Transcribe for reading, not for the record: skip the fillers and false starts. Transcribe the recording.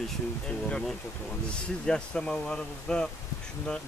Тувгъанман. 54-нчю йыл тувгъансыз. Сиз яш заманларыгъызда шунда